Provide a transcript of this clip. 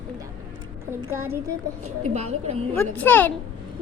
খালি গাড়িতে দেখা যাবে। তুই ভালো করে মোবাইলটা। বুঝছেন?